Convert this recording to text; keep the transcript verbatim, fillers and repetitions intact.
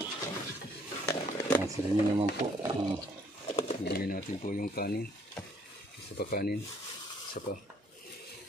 Pansin niyo naman po. Uh, bibigyan natin po yung kanin. Isa pa kanin. Isa pa.